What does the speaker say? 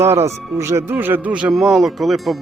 Зараз уже дуже-дуже мало коли.